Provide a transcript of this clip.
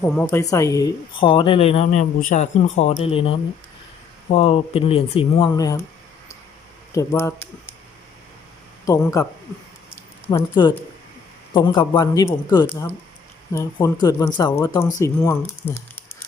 ผมเอาไปใส่คอได้เลยนะครับเนี่ยบูชาขึ้นคอได้เลยนะครับเนี่ย เพราะเป็นเหรียญสีม่วงด้วยครับ แต่ว่า ตรงกับ วันเกิด ตรงกับวันที่ผมเกิดนะครับนะคนเกิดวันเสาร์ก็ต้องสีม่วงนะ